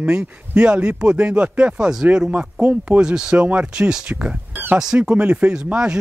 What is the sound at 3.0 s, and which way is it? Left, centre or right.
Speech, centre.